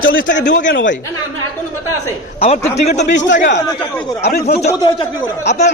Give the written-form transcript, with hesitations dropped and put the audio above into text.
40 টাকা দিব কেন ভাই? না, না, আমরা আর কোনো কথা আছে? আমার তো টিকিট তো 20 টাকা। আপনি যোগ্যতা চাকরি করা। আপনার।